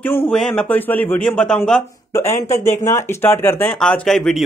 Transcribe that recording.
क्यों हुए हैं मैं आपको इस वाली वीडियो में बताऊंगा, तो एंड तक देखना। स्टार्ट करते हैं आज का ये वीडियो।